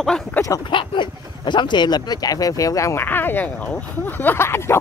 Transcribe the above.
Có chồng khác sắm xe lịch nó chạy phèo phèo ra mã nha.